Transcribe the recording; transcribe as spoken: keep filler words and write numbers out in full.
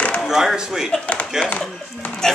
Dry or sweet? Jess?